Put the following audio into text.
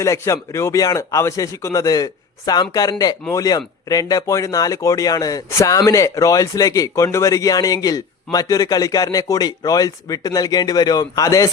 ലക്ഷം രൂപയാണ് അവശേഷിക്കുന്നത്. സാം കറന്റെ മൂല്യം 2.4 കോടിയാണ്. സാമിനെ റോയൽസിലേക്ക് കൊണ്ടുവരികയാണെങ്കിൽ മറ്റൊരു കളിക്കാരനെ കൂടി റോയൽസ് വിട്ടു നൽകേണ്ടി വരും. അതേ.